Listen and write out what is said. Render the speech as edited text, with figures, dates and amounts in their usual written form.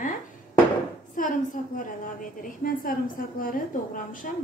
Sarımsaqlar əlavə edirik. Mən sarımsaqları doğramışam.